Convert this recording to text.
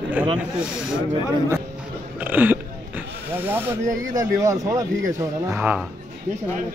यार, यहाँ पर ये ईद लीवार सोहना ठीक है छोरा ना। हाँ।